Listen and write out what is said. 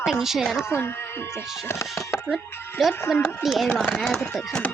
แต่งเฉยๆนะทุกคน รถบรรทุก DIY นะเราจะเปิดเข้ามา